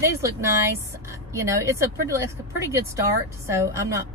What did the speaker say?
These look nice. You know, it's a pretty good start, so I'm not